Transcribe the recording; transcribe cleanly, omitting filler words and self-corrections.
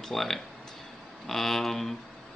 Play.